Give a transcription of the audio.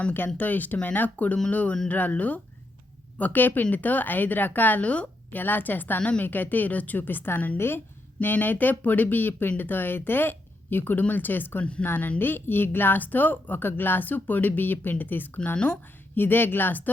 స్వామికి ఎంతో ఇష్టమైన కుడుములు, ఉండ్రాళ్ళు ఒకే పిండితో 5 రకాలు ఎలా చేస్తానో మీకైతే ఈరోజు చూపిస్తానండి. నేనైతే పొడి బియ్య పిండితో అయితే ఈ కుడుములు చేసుకుంటున్నానండి. ఈ గ్లాస్తో ఒక గ్లాసు పొడి బియ్య పిండి తీసుకున్నాను. ఇదే గ్లాస్తో